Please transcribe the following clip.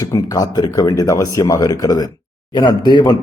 காத்திருக்க வேண்டியது அவசியமாக இருக்கிறது. ஏன்னா தேவன்